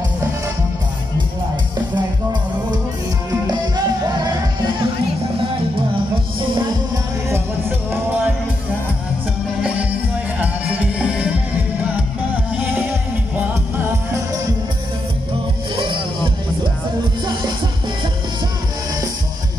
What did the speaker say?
น้ำตาที่ไหลใครก็รู้ดี ดีกว่าคนสวย สวยอาจจะมี ไม่มีความหมาย ที่นี้ไม่มีความหมาย